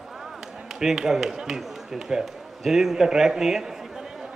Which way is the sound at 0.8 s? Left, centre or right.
Centre.